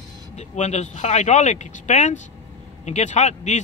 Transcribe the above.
When the hydraulic expands and gets hot, these